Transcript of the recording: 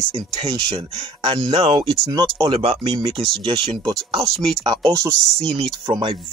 Intention. And now it's not all about me making suggestion, but housemates are also seeing it from my